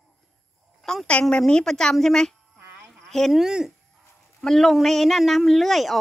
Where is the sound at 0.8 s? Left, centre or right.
Centre.